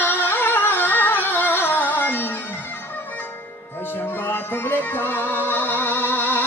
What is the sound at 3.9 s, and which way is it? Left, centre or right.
Music, left.